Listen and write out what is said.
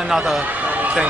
Another thing.